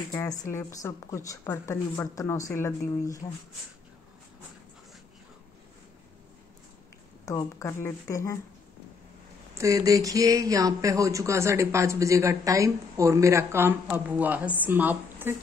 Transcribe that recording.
Gas slab सब कुछ बर्तन ही बर्तनों से लदी हुई है। तो अब कर लेते हैं। तो ये देखिए यहाँ पे हो चुका 5:30 बजे का टाइम और मेरा काम अब हुआ है समाप्त।